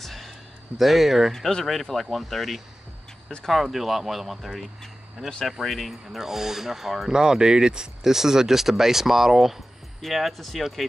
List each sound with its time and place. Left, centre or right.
0.0 s a sound: centre
0.7 s speech: centre
1.3 s speech: centre
3.6 s speech: centre
6.1 s speech: centre